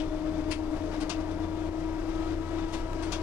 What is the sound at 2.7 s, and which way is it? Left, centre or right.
Vehicle, centre.